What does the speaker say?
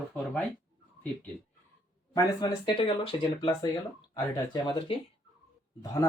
4/15। Minus minus কেটে গেল, সেই জন্য প্লাস হয়ে গেল। আর এটা হচ্ছে আমাদের কি? ধনা।